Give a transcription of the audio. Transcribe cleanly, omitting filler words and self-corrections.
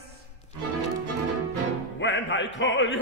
When I call you.